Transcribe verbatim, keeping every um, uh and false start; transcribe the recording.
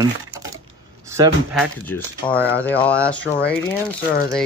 Seven packages. All right, are they all Astral Radiance or are they?